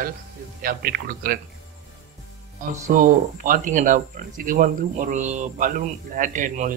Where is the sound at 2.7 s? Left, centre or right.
Right.